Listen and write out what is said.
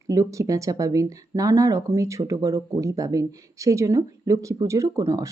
লক্ষ্মী পেঁচা পাবেন, নানা রকমের ছোটো বড় কড়ি পাবেন। সেই জন্য লক্ষ্মী পুজোরও কোনো।